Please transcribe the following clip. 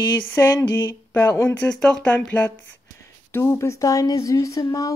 Sandy, bei uns ist doch dein Platz. Du bist eine süße Maus.